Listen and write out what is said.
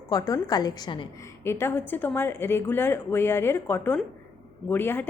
Cotton কালেকশানে। এটা হচ্ছে তোমার রেগুলার ওয়্যারের কটন। গড়িয়াহাটে।